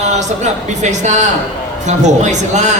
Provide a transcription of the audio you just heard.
สำหรับ Bifesta ครับผม Micellar.